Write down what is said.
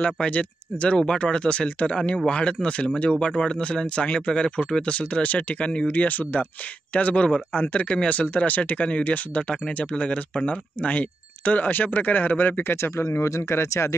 पाहिजेत. जर उभाट वाढत असेल तर, आणि वाढत नसेल म्हणजे उभाट वाढत नसेल आणि चांगल्या प्रकारे फुटवे येत असेल तर अशा ठिकाणी युरियासुद्धा, त्याचबरोबर अंतर कमी असेल तर अशा ठिकाणी युरियासुद्धा टाकण्याची आपल्याला गरज पडणार नाही. तर अशा प्रकारे हरभरा पिकाचे आपल्याला नियोजन करायचे. अधिक.